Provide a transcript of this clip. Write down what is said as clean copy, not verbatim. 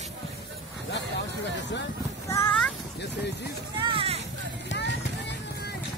Jak tam, ściga się jeszcze? Tak. Jeszcze jeździsz? Tak.